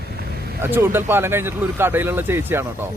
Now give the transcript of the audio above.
ചൂണ്ടൽ പാലം കഴിഞ്ഞിട്ടുള്ള ഒരു കടയിലുള്ള ചേച്ചിയാണ് കേട്ടോ.